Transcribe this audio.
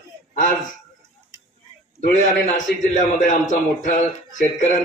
आज धुळे आणि नाशिक जिल्ह्यामध्ये आमचा मोठा शेतकऱ्यांचा.